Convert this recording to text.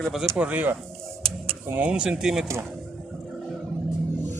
Le pasé por arriba, como un centímetro.